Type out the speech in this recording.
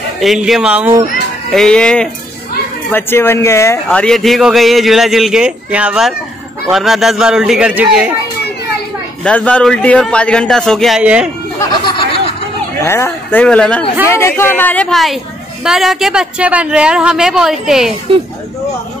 इनके मामू ये बच्चे बन गए हैं और ये ठीक हो गई है झूला झूल के यहाँ पर, वरना 10 बार उल्टी कर चुके हैं। 10 बार उल्टी और 5 घंटा सो के आई है, है ना? सही बोला ना? ये देखो हमारे भाई बड़े के बच्चे बन रहे हैं और हमें बोलते हैं।